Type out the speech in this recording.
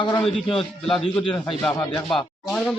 গরম এডিশন বেলা 2 কোটি পাইবা, আপনারা দেখবা।